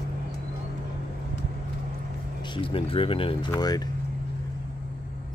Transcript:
She's been driven and enjoyed.